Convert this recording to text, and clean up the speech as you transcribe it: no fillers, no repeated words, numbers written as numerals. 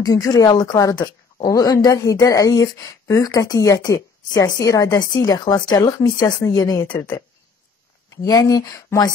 Bugünkü reallıqlarıdır. Ulu Öndər Heydər Əliyev böyük qətiyyəti, siyasi iradəsi ilə xilaskarlıq missiyasını yerinə yetirdi. Yəni müasir.